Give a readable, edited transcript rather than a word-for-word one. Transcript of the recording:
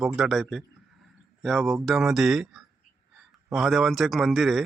बोगदा टाईप आहे. या बोगद्यामध्ये महादेवांचं एक मंदिर आहे.